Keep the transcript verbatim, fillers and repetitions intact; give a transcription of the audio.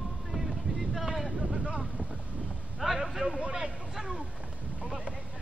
Ty, to vidíte! Dopředu, dopředu!